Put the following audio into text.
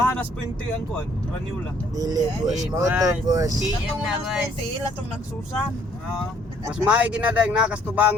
Hanas puente ang kuan, Raniola. Dili boss, mao to boss. PM na boss. Ila tong nagsusan. Ah. Mas maay ginadayng nakastubang.